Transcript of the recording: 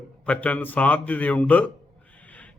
പറ്റാൻ സാധ്യതയുണ്ട്.